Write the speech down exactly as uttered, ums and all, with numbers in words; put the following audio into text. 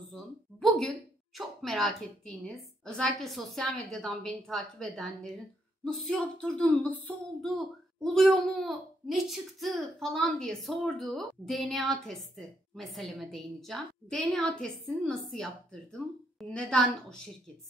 Uzun. Bugün çok merak ettiğiniz, özellikle sosyal medyadan beni takip edenlerin nasıl yaptırdın, nasıl oldu, oluyor mu, ne çıktı falan diye sorduğu D N A testi meseleme değineceğim. D N A testini nasıl yaptırdım? Neden o şirketi